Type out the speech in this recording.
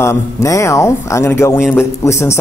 Now I'm going to go in with